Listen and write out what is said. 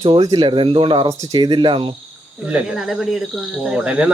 ചോദിച്ചില്ലായിരുന്നു എന്തുകൊണ്ട് അറസ്റ്റ് ചെയ്തില്ല എന്ന്? ഇല്ല. നടപടിയെടുക്കുമെന്ന്. ഉടനെ.